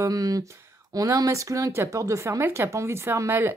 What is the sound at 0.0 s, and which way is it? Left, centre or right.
A woman's voice, right.